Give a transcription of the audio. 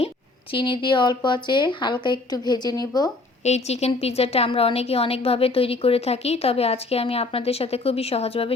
চিনি দিয়ে অল্প আঁচে হালকা একটু ভেজে নিব। এই চিকেন পিৎজাটা আমরা অনেকে অনেকভাবে তৈরি করে থাকি, তবে আজকে আমি আপনাদের সাথে খুবই সহজভাবে।